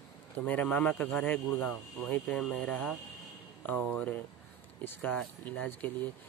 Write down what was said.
तो मेरा मामा का घर है गुड़गांव, वहीं पे मैं रहा और इसका इलाज के लिए।